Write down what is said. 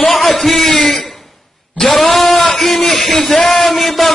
جرائم حزام.